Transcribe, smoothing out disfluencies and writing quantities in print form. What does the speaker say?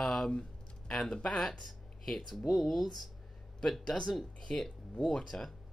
And the bat hits walls, but doesn't hit water.